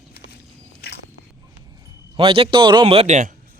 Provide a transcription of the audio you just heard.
หอยจักโตรวมเบิดเนี่ย